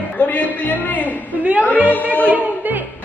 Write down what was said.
Kuryente yan eh. Hindi ako kuryente, kuya, hindi.